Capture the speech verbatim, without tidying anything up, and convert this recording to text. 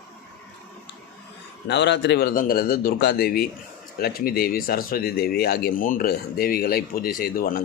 நவராத்திரி விரதங்கிறது துர்கா தேவி, லட்சுமி தேவி, சரஸ்வதி தேவி ஆகிய மூன்று தேவிகளை பூஜை செய்து வணங்க.